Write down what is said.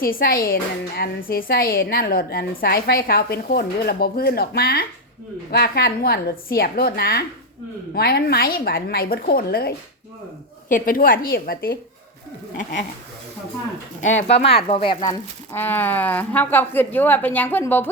สิใส่นั่นอันสิใส่นั่นรถอันสายไฟขาวเป็นโคนอยู่ระบบพื้นออกมา ว่าข้านม้วนรถเสียบรถนะ หวยมันไหมบาดไหมเบิดโคนเลย เห็ดไปทั่วที่บัดติ เออประมาทบ่แบบนั้น เฮาก็คิดอยู่ว่าเป็นหยังเพิ่นบ่